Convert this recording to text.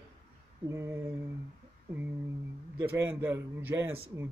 Un Defender, un Jens, un